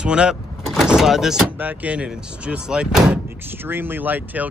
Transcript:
This one up, slide this one back in, and it's just like that. Extremely light tail.